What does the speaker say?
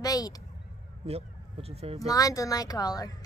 Bait. Yep. What's your favorite bait? Mine's a nightcrawler.